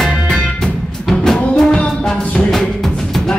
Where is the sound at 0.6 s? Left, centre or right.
Centre.